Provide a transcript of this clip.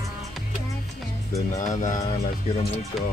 Gracias. De nada, las quiero mucho.